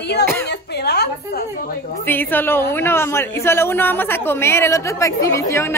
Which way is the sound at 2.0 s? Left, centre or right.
Centre.